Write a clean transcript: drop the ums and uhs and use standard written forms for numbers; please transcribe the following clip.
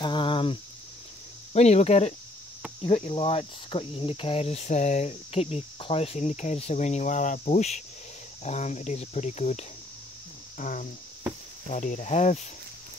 When you look at it, you got your lights, got your indicators, so keep your close indicators so when you are up bush, it is a pretty good idea to have.